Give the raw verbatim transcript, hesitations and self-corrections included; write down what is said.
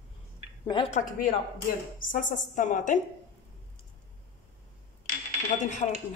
معلقه كبيرة ديال صلصه الطماطم، وغادي.